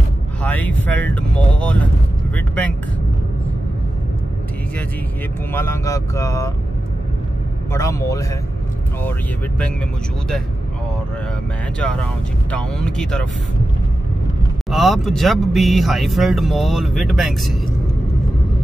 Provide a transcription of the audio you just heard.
हाईफेल्ड mall विटबैंक, ठीक है जी, ये पुमालांगा का बड़ा मॉल है और ये विटबैंक में मौजूद है। और मैं जा रहा हूँ जी टाउन की तरफ। आप जब भी हाईफेल्ड मॉल विटबैंक से।